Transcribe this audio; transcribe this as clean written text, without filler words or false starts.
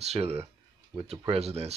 Consider with the president's.